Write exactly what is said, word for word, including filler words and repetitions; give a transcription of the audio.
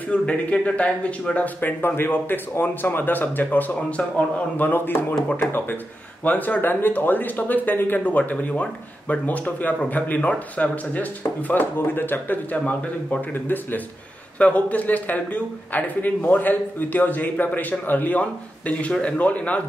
If you dedicate the time which you would have spent on wave optics on some other subject or so on some on, on one of these more important topics. Once you are done with all these topics, then you can do whatever you want, but most of you are probably not. So I would suggest you first go with the chapters which are marked as important in this list. So I hope this list helped you, and if you need more help with your J E E preparation early on, then you should enroll in our